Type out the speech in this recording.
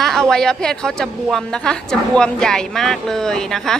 อวัยวะเพศเขาจะบวมนะคะ จะบวมใหญ่มากเลยนะคะ